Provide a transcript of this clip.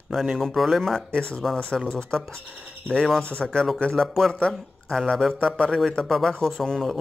No hay ningún problema, esas van a ser las dos tapas. De ahí vamos a sacar lo que es la puerta. Al haber tapa arriba y tapa abajo son